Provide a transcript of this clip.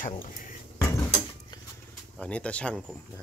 ช่างก่อน อันนี้ตาช่างผมนะ